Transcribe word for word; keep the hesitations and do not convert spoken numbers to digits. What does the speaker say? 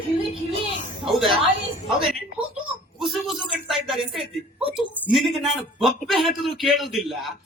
ಕಿವಿ ಕಿವಿ. ಹೌದಾ? ಬಾಯಿ. ಹೌದೇನೆ? ಹೌದು. ಗುಸು ಗುಸು ಕಟ್ತಾ ಇದ್ದಾರೆ ಅಂತ ಹೇಳ್ತೀನಿ. ಹೌದು. ನಿನಗೆ ನಾನು ಬೊಬ್ಬೆ ಹಾಕಿದ್ರು ಕೇಳುವುದಿಲ್ಲ.